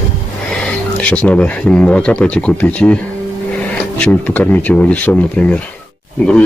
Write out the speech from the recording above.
Сейчас надо ему молока пойти купить и чем-нибудь покормить его яйцом, например. Друзья.